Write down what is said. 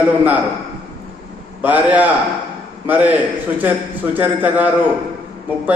ఉన్నారు. భార్య మరి సుచరిత గారు 30.